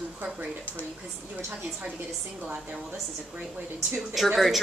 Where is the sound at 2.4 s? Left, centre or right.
Right.